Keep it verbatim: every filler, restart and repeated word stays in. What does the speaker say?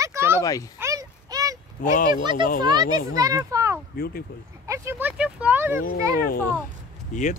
चलो भाई। And, and if you want to fall, just let her fall. Beautiful. If you want to fall, then let her fall. ये।